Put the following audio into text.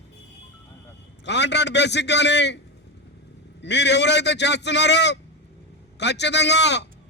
Contract basic కానీ మీరు ఎవరైతే చేస్తున్నారో ఖచ్చితంగా.